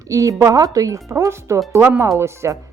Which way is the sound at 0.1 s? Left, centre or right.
Right.